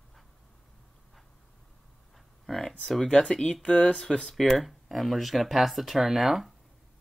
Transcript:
Alright, so we got to eat the Swiftspear, and we're just going to pass the turn now.